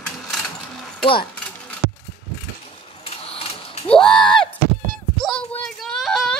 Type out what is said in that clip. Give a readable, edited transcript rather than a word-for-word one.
What? What is going on?